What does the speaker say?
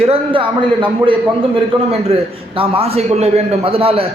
சிறந்த அமலில் நம்முடைய பங்கும் இருக்கணும் என்று நாம் ஆசை கொள்ள வேண்டும். அதனால.